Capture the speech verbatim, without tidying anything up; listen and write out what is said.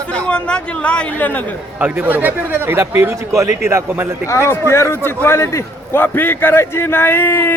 श्रीगोंदा, जिल्हा अहिल्यानगर. अगदी बरोबर. एकदा पेरूची क्वालिटी दाखव मला ते. अहो, पेरूची क्वालिटी कॉफी करायची नाही.